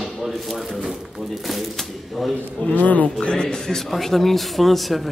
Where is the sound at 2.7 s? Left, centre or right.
Left.